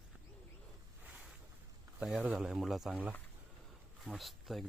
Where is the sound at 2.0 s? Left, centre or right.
Centre.